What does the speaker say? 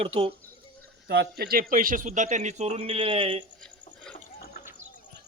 करतो, तर त्याचे पैसे सुद्धा त्यांनी चोरून नेलेले आहे.